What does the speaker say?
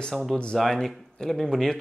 Do design, ele é bem bonito.